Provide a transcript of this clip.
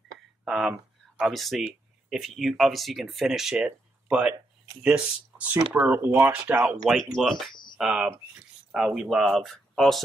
Obviously, you can finish it, but this super washed out white look we love. Also,